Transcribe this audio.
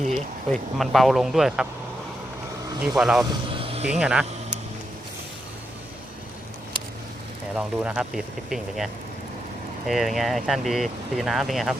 เฮ้ยมันเบาลงด้วยครับ ดีกว่าเราทิ้งอะนะ เนี่ยลองดูนะครับตี skipping เป็นไง เฮ้ยเป็นไง action ดีตีน้ำเป็นไงครับ